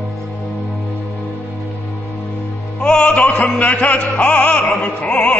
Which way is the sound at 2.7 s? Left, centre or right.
Centre.